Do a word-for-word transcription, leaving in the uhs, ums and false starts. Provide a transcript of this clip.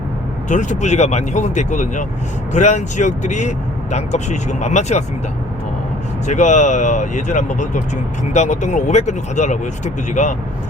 전주택 부지가 많이 형성되어 있거든요. 그러한 지역들이 땅값이 지금 만만치 않습니다. 어, 제가 예전에 한번 봐도 지금 평당 어떤 건 오백 건 좀 가더라고요, 주택부지가.